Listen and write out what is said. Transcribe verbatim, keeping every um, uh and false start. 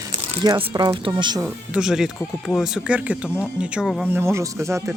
Я справа в тому, що дуже рідко купую цукерки, тому нічого вам не можу сказати.